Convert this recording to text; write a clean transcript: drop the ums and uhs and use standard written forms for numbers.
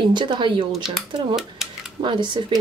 İnce daha iyi olacaktır ama maalesef benim